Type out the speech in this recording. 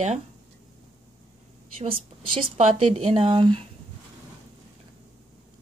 She's potted in a